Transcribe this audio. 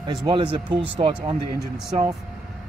as well as a pull start on the engine itself.